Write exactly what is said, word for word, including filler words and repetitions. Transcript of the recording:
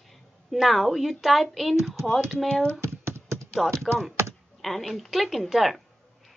Now you type in hotmail dot com and in click enter.